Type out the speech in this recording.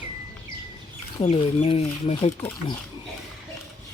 ก็เลยไม่ค่อยเกาะนะครับ